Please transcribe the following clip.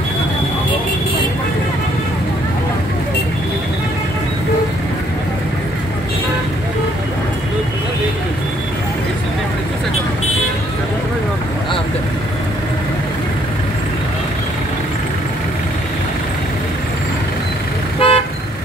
అంతే.